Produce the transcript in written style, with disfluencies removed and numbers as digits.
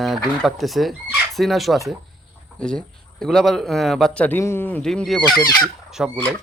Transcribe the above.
ডিম পাড়তেছে, সিনাসও আছে। এই যে এগুলো আবার বাচ্চা ডিম ডিম দিয়ে বসিয়ে দিচ্ছি সবগুলাই।